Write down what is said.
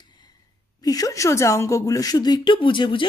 ভীষণ সোজা অঙ্কগুলো, শুধু একটু বুঝে বুঝে।